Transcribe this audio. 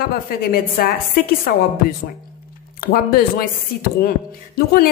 Kapab fè remèd sa, se kisa w ap bezwen? W ap bezwen sitwon. Nou konnen.